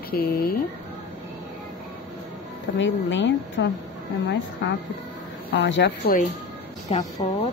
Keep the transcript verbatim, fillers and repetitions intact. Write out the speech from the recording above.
Ok. Tá meio lento, é mais rápido. Ó, já foi. Tem a foto.